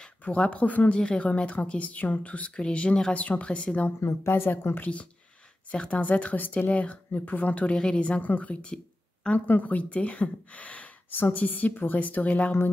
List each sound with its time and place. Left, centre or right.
0.2 s a woman's voice: left
0.9 s a woman's voice: centre
4.3 s a woman's voice: left
4.7 s a woman's voice: left
8.2 s a woman's voice: left